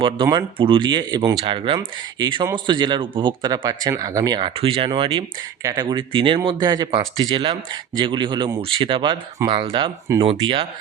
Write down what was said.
বর্ধমান, পুরুলিয়া এবং ঝাড়গ্রাম। এই সমস্ত জেলার উপভোক্তারা পাচ্ছেন আগামী 8ই জানুয়ারি। ক্যাটাগরি 3-এর মধ্যে আছে 5টি জেলা, যেগুলি হলো মুর্শিদাবাদ, মালদা, নদিয়া,